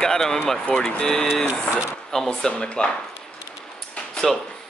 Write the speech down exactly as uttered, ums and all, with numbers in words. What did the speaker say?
God, I'm in my forties. It is almost seven o'clock. So.